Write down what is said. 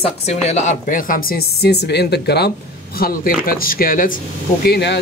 سقسيوني على 40 50 60 70 غرام مخلطين في هاد الشكالات. وكاين.